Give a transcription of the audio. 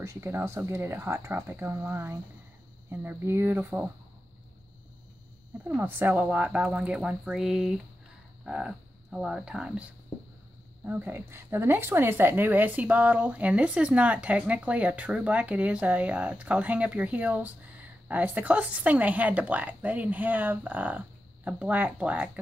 You can also get it at Hot Tropic online, and they're beautiful. They put them on sale a lot, buy one, get one free, a lot of times. Okay, now the next one is that new Essie bottle, and this is not technically a true black. It is a, it's called Hang Up Your Heels. It's the closest thing they had to black. They didn't have a black black.